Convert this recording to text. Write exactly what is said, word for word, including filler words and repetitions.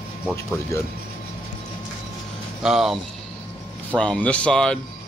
Works pretty good. Um, from this side.